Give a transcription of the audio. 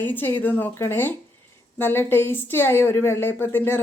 ചെയ്ത് നോക്കണേ. നല്ല ടേസ്റ്റിയായ ഒരു വെള്ളയപ്പത്തിന്റെ.